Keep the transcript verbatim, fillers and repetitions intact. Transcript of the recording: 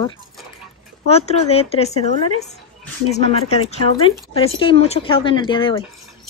Otro de trece dólares. Misma marca de Calvin. Parece que hay mucho Calvin el día de hoy.